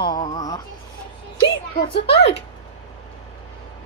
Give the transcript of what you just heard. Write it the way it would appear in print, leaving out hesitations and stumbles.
Aww. He wants a hug.